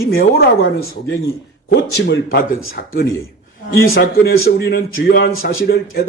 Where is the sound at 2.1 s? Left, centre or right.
Left.